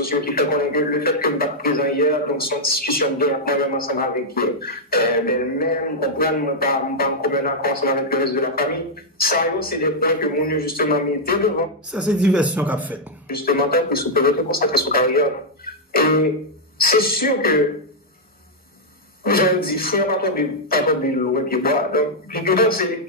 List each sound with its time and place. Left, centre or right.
0.0 s a man's voice: left
11.9 s a man's voice: centre
13.3 s a man's voice: left
19.2 s a man's voice: left